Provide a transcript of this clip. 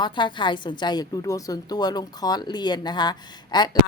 ถ้าใครสนใจอยากดูดวงส่วนตัวลงคอร์สเรียนนะคะ add